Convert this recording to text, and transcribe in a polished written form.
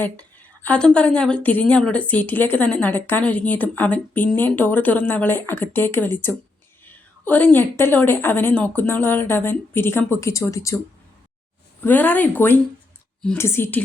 അതും പറഞ്ഞ് അവൾ തിരിഞ്ഞ് അവളുടെ സീറ്റിലേക്ക് തന്നെ നടക്കാനൊരുങ്ങിയതും അവൻ പിന്നെയും ഡോറ് തുറന്നവളെ അകത്തേക്ക് വലിച്ചു. ഒരു ഞെട്ടലോടെ അവനെ നോക്കുന്നവളോടവൻ പുരികം പൊക്കി ചോദിച്ചു. Where are you going? നിന്റെ സീറ്റിൽ.